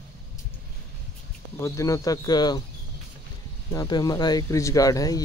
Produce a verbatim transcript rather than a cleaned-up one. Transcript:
बहुत दिनों तक यहाँ पे हमारा एक रिज गार्ड है।